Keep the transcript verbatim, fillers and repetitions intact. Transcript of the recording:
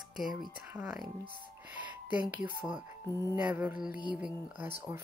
Scary times. Thank you for never leaving us or